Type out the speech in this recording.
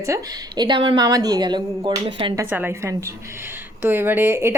এটা আমার মামা দিয়ে গেল, গরমে ফ্যানটা চালাই ফ্যান। তো এবারে এটা।